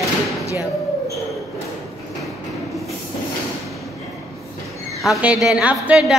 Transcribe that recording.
Good job. Okay, then after